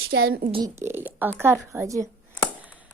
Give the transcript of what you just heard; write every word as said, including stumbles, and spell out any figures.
Gel akar hacı.